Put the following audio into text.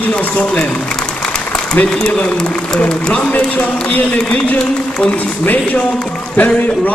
Of Scotland mit ihrem Drum Major Ian McLagan und Major Barry.